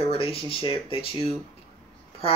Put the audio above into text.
The relationship that you